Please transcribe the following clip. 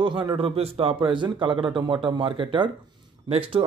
200 rupees top price in Kalakada tomato market yard. Next.